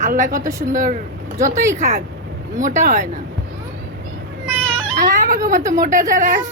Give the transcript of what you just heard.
আল্লাহ কত সুন্দর, যতই খাক মোটা হয় না। আর আমাকে মতো মোটা যারা।